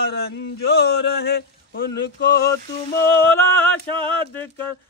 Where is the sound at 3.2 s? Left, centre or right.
Centre.